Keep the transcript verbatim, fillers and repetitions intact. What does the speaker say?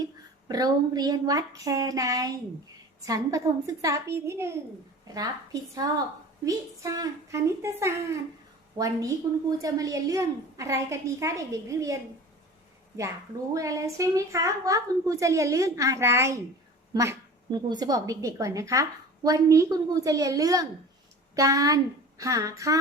โรงเรียนวัดแคใน ชั้นประถมศึกษาปีที่หนึ่งรับผิดชอบ วิชาคณิตศาสตร์ วันนี้คุณครูจะมาเรียนเรื่องอะไรกันดีคะเด็กๆนักเรียน อยากรู้แล้วใช่ไหมคะ ว่าคุณครูจะเรียนเรื่องอะไร มาคุณครูจะบอกเด็กๆก่อนนะคะ วันนี้คุณครูจะเรียนเรื่อง การหาค่า